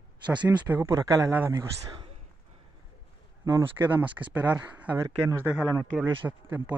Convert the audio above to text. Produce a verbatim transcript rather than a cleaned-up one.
Pues así nos pegó por acá la helada, amigos. No nos queda más que esperar a ver qué nos deja la naturaleza temporal.